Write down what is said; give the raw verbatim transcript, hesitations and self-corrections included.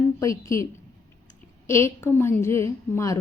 पैकी एक म्हणजे मारुती.